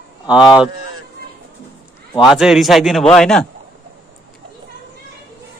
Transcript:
उहाँ चाहिँ रिसाइदिनु भयो होइन।